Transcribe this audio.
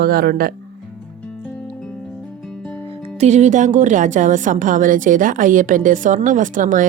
പോകാറുണ്ട്. തിരുവിതാംകൂർ രാജാവ് സംഭാവന ചെയ്ത അയ്യപ്പന്റെ സ്വർണ്ണ വസ്ത്രമായ